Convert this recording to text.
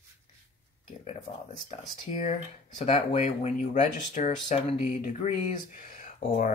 Get rid of all this dust here. So that way when you register 70 degrees or